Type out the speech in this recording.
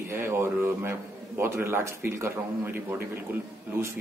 है और मैं बहुत रिलैक्स्ड फील कर रहा हूँ, मेरी बॉडी बिल्कुल लूज।